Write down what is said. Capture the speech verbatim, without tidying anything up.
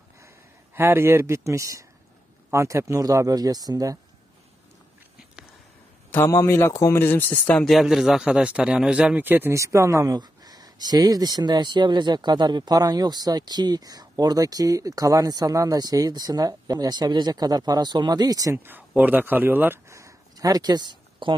Her yer bitmiş. Antep Nurdağ bölgesinde. Tamamıyla komünizm sistem diyebiliriz arkadaşlar. Yani özel mülkiyetin hiçbir anlamı yok. Şehir dışında yaşayabilecek kadar bir paran yoksa ki oradaki kalan insanların da şehir dışında yaşayabilecek kadar parası olmadığı için orada kalıyorlar. Herkes